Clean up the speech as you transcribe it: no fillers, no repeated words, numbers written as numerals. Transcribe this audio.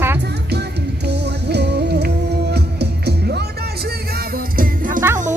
มาตั้งบู